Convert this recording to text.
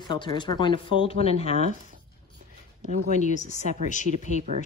Filters. We're going to fold one in half. I'm going to use a separate sheet of paper.